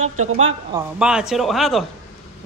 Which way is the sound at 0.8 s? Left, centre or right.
Centre.